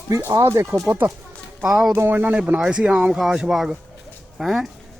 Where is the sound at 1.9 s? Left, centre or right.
Right; by 4.6 s centre.